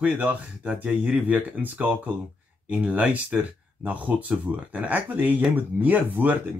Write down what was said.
Goeiedag dat jy hierdie week inskakel en luister na God se woord. En ek wil hê jy moet meer woord in